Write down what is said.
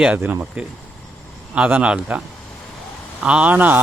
அது நமக்கு. அதனால்தான். ஆனால்.